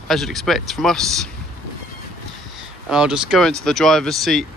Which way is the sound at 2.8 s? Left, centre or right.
Centre.